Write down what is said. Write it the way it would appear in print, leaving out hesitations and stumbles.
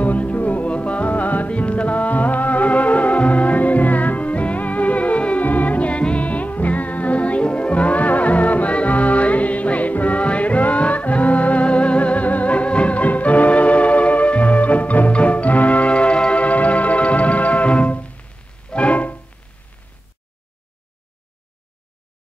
นชั่วฟ้าดินสลาย รักแล้วอย่าแนงนาย ฟ้ามาลายไม่คลายรักเอ่ย